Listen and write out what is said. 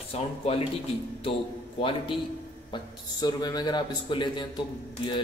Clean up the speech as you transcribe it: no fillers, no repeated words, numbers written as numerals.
Sound quality की, तो quality 2500 रुपये में अगर आप इसको लेते हैं तो।